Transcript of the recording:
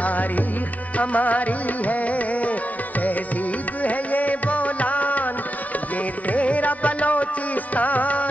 तारीख हमारी है, तहजीब है ये बोलान, ये तेरा बलोचिस्तान।